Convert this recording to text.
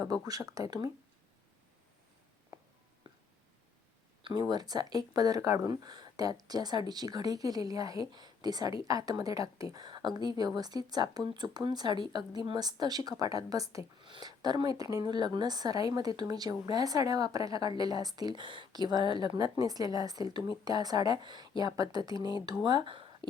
बघू शकताय तुम्ही, मी वरचा एक पदर काढून त्यात ज्या साडीची घडी केलेली आहे ती साडी आतमध्ये टाकते. अगदी व्यवस्थित चापून चुपून साडी अगदी मस्त अशी कपाटात बसते. तर मैत्रिणींनो, लग्न सराईमध्ये तुम्ही जेवढ्या साड्या वापरायला काढलेल्या असतील किंवा लग्नात नेसलेल्या असतील, तुम्ही त्या साड्या या पद्धतीने धुवा.